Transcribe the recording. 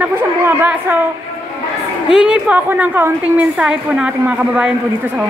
Na po siyang bumaba. So, hingi po ako ng kaunting mensahe po ng ating mga kababayan po dito sa Hong